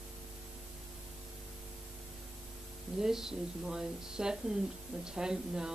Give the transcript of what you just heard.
This is my second attempt now.